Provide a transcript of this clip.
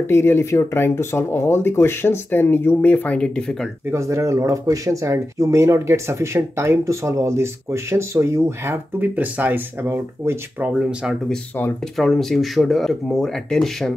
Material, if you're trying to solve all the questions, then you may find it difficult because there are a lot of questions and you may not get sufficient time to solve all these questions. So you have to be precise about which problems are to be solved, which problems you should put more attention.